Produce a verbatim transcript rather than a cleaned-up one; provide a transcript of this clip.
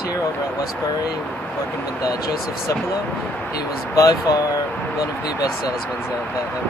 Here over at Westbury, working with uh, Joseph Sepelo. He was by far one of the best salesmen that, that, that